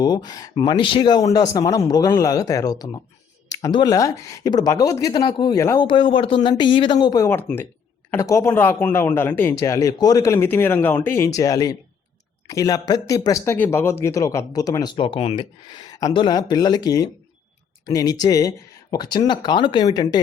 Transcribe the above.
మనిషిగా ఉండాల్సిన మనం మృగంలాగా తయారవుతున్నాం. అందువల్ల ఇప్పుడు భగవద్గీత నాకు ఎలా ఉపయోగపడుతుందంటే ఈ విధంగా ఉపయోగపడుతుంది. అంటే కోపం రాకుండా ఉండాలంటే ఏం చేయాలి, కోరికలు మితిమీరంగా ఉంటే ఏం చేయాలి, ఇలా ప్రతి ప్రశ్నకి భగవద్గీతలో ఒక అద్భుతమైన శ్లోకం ఉంది. అందువల్ల పిల్లలకి నేను ఇచ్చే ఒక చిన్న కానుక ఏమిటంటే.